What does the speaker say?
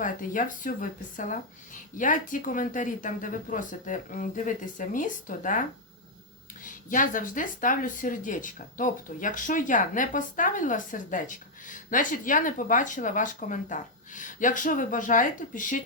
Я все виписала. Я ті коментарі, там, де ви просите дивитися місто, да, я завжди ставлю сердечко. Тобто, якщо я не поставила сердечко, значить, я не побачила ваш коментар. Якщо ви бажаєте, пишіть.